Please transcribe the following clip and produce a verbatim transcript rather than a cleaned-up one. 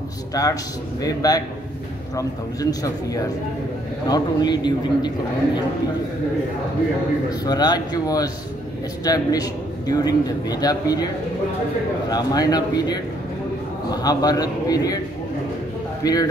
Starts way back from thousands of years, not only during the colonial period. Swaraj was established during the Veda period, Ramayana period, Mahabharata period, period.